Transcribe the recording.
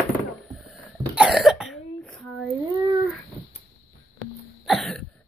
So, hey, hi there.